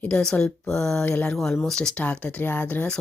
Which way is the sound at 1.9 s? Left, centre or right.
Left.